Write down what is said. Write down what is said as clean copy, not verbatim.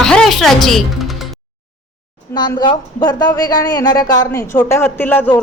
महाराष्ट्राची. नांदगाव भरधाव वेगाने येणाऱ्या कारने छोट्या हत्तीला.